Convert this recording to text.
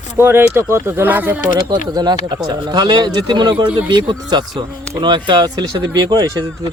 পরেই তো কতজন আছে, পরে কতজন আছে, পরে না। আচ্ছা, তাহলে যদি মনে করো যে বিয়ে করতে চাচ্ছ, কোনো একটা ছেলের সাথে বিয়ে করে সে যদি